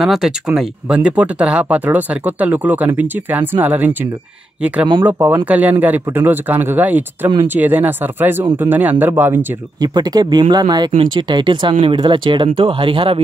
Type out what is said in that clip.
తెచ్చుకున్నాయి. బందిపోటు తరహా పాత్రలో సరికొత్త లుక్లో కనిపించి ఫ్యాన్స్ ను అలరించిండు. ఈ క్రమంలో పవన్ కళ్యాణ్ గారి పుట్టినరోజు కానుకగా ఈ చిత్రం నుంచి ఏదైనా సర్ప్రైజ్ ఉంటుందని అందరూ భావించారు. ఇప్పటికే భీమ్లా నాయక్ నుంచి టైటిల్ సాంగ్ ని విడుదల చేయడంతో హరిహర.